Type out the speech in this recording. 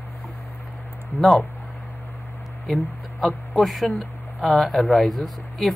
Now, in a question arises, if